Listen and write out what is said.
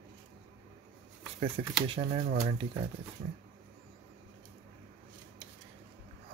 Specification and warranty card है इसमें।